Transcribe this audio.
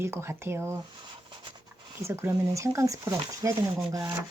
것 같아요. 그래서 그러면은 생강스프를 어떻게 해야 되는 건가?